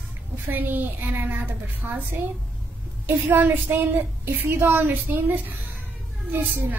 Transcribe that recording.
وفاني أنا نهضر بالفرنسي. If you understand it, if you don't understand this, this is not.